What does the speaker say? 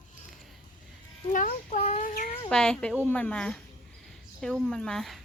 น้องกวาง ไปอุ้มมันมา ไปอุ้มมันมา